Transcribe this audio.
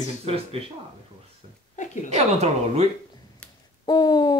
Difensore speciale, forse. E chi lo Io controllo con lui.